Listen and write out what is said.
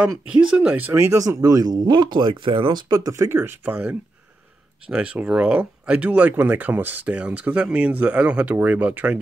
He's a nice, I mean, he doesn't really look like Thanos, but the figure is fine. It's nice overall. I do like when they come with stands, because that means that I don't have to worry about trying